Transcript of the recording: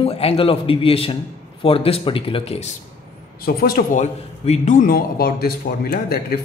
Angle of deviation for this particular case. So first of all, we do know about this formula that